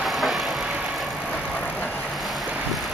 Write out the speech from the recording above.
(no speech)